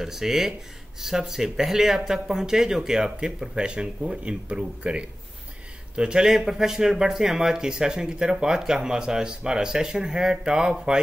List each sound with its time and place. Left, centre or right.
0.0 s speech: centre